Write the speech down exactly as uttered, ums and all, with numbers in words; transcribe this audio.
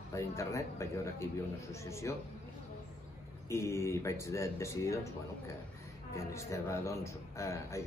Per internet vaig veure que hi havia una associació i vaig de decidir, doncs, bueno, que, que necessitava, doncs, eh,